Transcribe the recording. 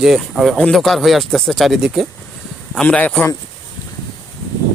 যে অন্ধকার হয়ে আসতেছে চারিদিকে। আমরা এখন।